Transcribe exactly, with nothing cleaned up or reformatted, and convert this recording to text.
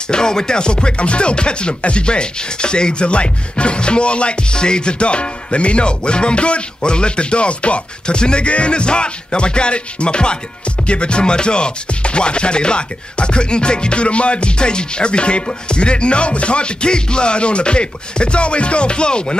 It all went down so quick, I'm still catching him as he ran. Shades of light, it's more like shades of dark. Let me know whether I'm good or to let the dogs bark. Touch a nigga in his heart, now I got it in my pocket. Give it to my dogs, watch how they lock it. I couldn't take you through the mud and tell you every caper. You didn't know it's hard to keep blood on the paper. It's always gonna flow when